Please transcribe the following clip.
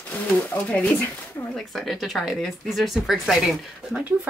Ooh, okay, these, I'm really excited to try these. These are super exciting. Am I too far?